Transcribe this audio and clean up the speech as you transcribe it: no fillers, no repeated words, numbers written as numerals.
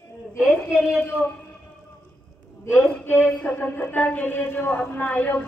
देश के लिए जो, देश के स्वतंत्रता के लिए जो अपना।